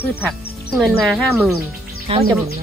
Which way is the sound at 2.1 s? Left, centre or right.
Right.